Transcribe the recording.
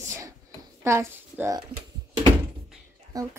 That's the okay.